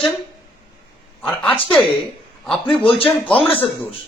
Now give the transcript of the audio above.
আর আজকে আপনি বলছেন কংগ্রেসের দোষ।